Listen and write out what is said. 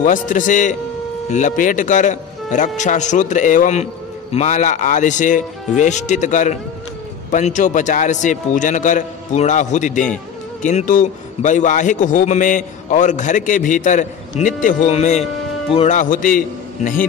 वस्त्र से लपेटकर रक्षा सूत्र एवं माला आदि से वेष्टित कर पंचोपचार से पूजन कर पूर्णाहुति दें। किंतु वैवाहिक होम में और घर के भीतर नित्य होम में पूर्णाहुति नहीं।